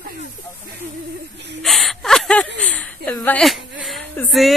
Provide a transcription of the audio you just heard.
Sí.